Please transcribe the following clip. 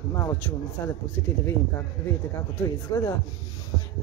Malo ću vam sada pustiti da vidite kako to izgleda.